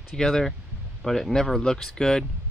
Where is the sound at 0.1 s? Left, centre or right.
Centre.